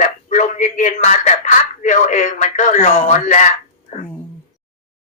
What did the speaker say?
แบบลมเย็นๆมาแต่พักเดียวเองมันก็ร้อนแล้ว อืม